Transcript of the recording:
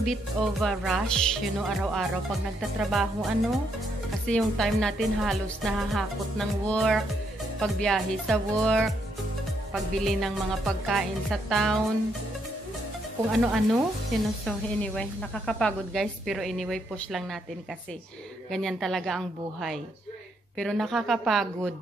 Bit of a rush, araw-araw pag nagtatrabaho, ano, kasi yung time natin halos nahahakot ng work, pagbiyahe sa work, pagbili ng mga pagkain sa town, kung ano-ano. So anyway, nakakapagod, guys, pero anyway, push lang natin kasi ganyan talaga ang buhay. Pero nakakapagod.